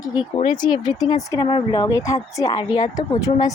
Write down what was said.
কী কী করেছি, এভরিথিং আজকের আমার ব্লগে থাকছে। আর রিয়াদ তো প্রচুর।